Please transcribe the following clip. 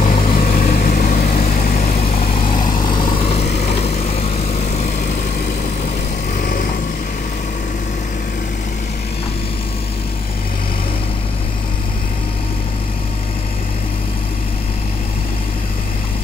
(no speech)